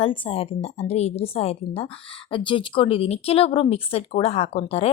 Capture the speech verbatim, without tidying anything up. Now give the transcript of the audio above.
ಕಲ್ ಸಹಾಯದಿಂದ, ಅಂದರೆ ಇದ್ರ ಸಹಾಯದಿಂದ ಜಜ್ಕೊಂಡಿದ್ದೀನಿ. ಕೆಲವೊಬ್ಬರು ಮಿಕ್ಸರ್ ಕೂಡ ಹಾಕ್ಕೊತಾರೆ.